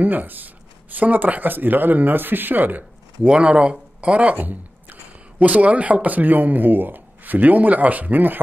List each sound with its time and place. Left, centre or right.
0.0 s speech: right
3.2 s a man's voice: right
4.4 s squish: right
5.4 s a man's voice: right